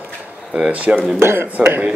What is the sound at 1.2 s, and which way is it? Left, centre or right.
Speech, right.